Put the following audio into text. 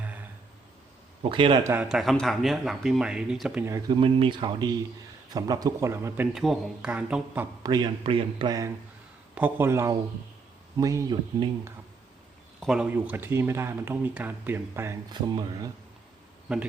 โอเคแหละแต่คำถามเนี้ยหลังปีใหม่นี้จะเป็นยังไงคือมันมีข่าวดีสำหรับทุกคนแหละมันเป็นช่วงของการต้องปรับเปลี่ยนเปลี่ยนแปลง เพราะคนเรา ไม่หยุดนิ่งครับ คนเราอยู่กับที่ไม่ได้มันต้องมีการเปลี่ยนแปลงเสมอ มันถึง